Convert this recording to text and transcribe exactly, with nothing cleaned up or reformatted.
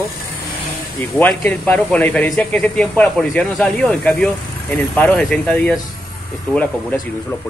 Igual que el paro, con la diferencia que ese tiempo la policía no salió, en cambio en el paro sesenta días estuvo la comuna sin un solo policía.